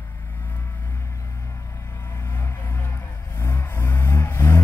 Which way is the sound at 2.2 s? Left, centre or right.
Left.